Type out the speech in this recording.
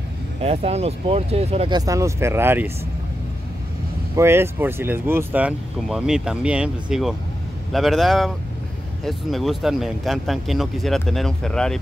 Allá están los Porsches, ahora acá están los Ferraris. Pues por si les gustan, como a mí también, pues digo, la verdad, estos me gustan, me encantan. ¿Quién no quisiera tener un Ferrari?